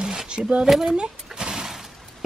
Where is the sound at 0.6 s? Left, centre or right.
Centre.